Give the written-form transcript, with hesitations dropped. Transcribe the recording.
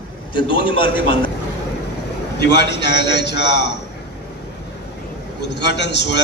ते दोन इमारती बांधा. दिवाणी न्यायालयाच्या उद्घाटन सोहळ्यात.